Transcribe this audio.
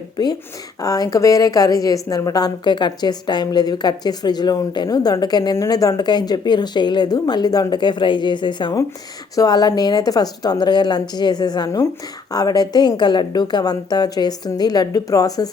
చెప్పి ఇంకా వేరే కర్రీ చేసింది అనమాట. ఆనపకాయ కట్ చేసి టైం లేదు, ఇవి కట్ చేసి ఫ్రిడ్జ్లో ఉంటాను. దొండకాయ నిన్ననే దొండకాయ అని చెప్పి ఈరోజు చేయలేదు, మళ్ళీ దొండకాయ ఫ్రై చేసేసాము. సో అలా నేనైతే ఫస్ట్ తొందరగా లంచ్ చేసేసాను. ఆవిడైతే ఇంకా లడ్డూకి అవంతా చేస్తుంది. లడ్డు ప్రాసెస్.